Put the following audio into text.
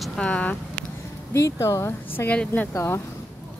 Tsaka dito, sa gilid na to,